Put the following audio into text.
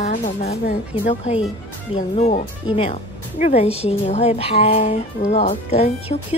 妈妈们也都可以联络 email。日本行也会拍 vlog 跟 QQ。